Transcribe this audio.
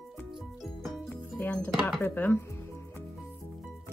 The end of that ribbon.